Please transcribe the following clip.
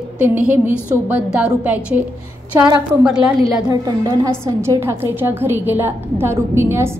ते नेहमी सोबत दारू प्यायचे. 4 ऑक्टोबरला लीलाधर टंडन हा संजय ठाकरेच्या घरी गेला. दारू पिण्यास.